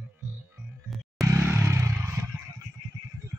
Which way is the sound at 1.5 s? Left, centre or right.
Right.